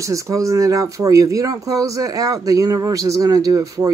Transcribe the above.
Is closing it out for you. If you don't close it out, the universe is going to do it for